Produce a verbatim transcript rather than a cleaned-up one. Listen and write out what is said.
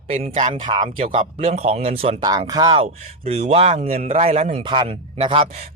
เป็นการถามเกี่ยวกับเรื่องของเงินส่วนต่างข้าว หรือว่าเงินไร่ละ หนึ่งพัน นะครับ